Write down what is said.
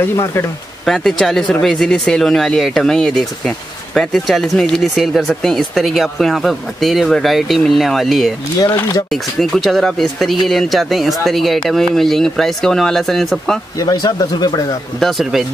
जी market में 35-40 रुपये easily cell होने वाली आइटम है, ये देख सकते हैं। 35-40 में इजीली सेल कर सकते हैं। इस तरह की आपको यहाँ पर तेरे वैरायटी मिलने वाली है। ये लो जी, जब देख सकते हैं। कुछ अगर आप इस तरीके लेना चाहते हैं, इस तरीके आइटम में भी मिल जाएंगे। प्राइस क्या होने वाला है सर इन सबका? ये भाई साहब 10 रुपये पड़ेगा आपको। 10 रुपये।